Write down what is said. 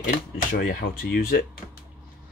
In and show you how to use it.